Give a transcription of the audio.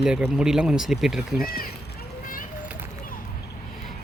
இருக்கிற முடியெல்லாம் கொஞ்சம் ஸ்லிப்பிட்டு இருக்குங்க.